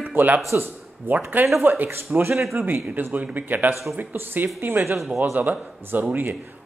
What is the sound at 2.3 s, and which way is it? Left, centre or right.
Speech, centre.